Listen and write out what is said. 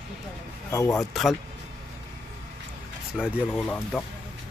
ها هو عاد دخل السلعة ديال هولندا.